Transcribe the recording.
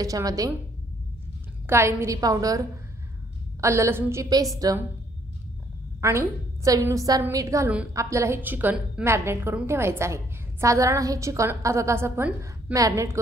त्याच्यामध्ये काळी मिरी पावडर, आलं लसूणची पेस्ट आणि चवीनुसार मीठ घालून आपल्याला हे चिकन मॅरिनेट करून ठेवायचं आहे. साधारण हे चिकन अर्धा तास आपण मॅरिनेट.